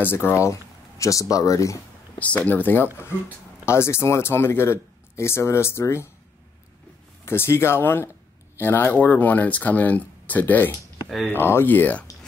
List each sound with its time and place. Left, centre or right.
0.0 s speech: left
2.1 s speech: centre; by 6.0 s left
7.2 s speech: left